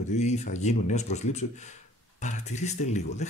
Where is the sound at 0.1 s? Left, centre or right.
Centre.